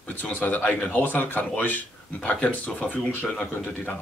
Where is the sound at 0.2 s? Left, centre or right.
Left.